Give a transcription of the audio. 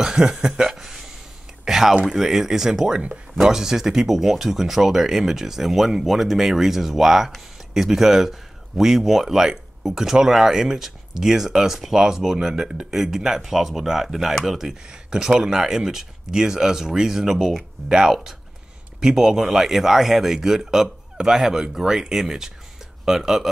It's important. Narcissistic people want to control their images. And one of the main reasons why is because we want, like, controlling our image gives us plausible, not plausible deniability. Controlling our image gives us reasonable doubt. People are going to, like, if I have a great image,